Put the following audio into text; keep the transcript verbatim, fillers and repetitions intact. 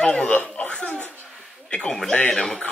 Donderdagochtend. Ik kom beneden en mijn